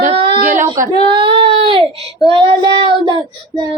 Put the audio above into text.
घे लवकर. नाही, मला नाही आवडत. नाही.